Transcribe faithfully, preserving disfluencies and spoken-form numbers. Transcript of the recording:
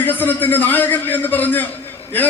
വികസനത്തിന്റെ നായകൻ എന്ന് പറഞ്ഞ്.